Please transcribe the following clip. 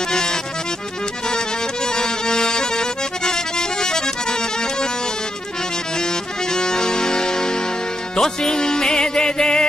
තොසින් මේ දෙදේ.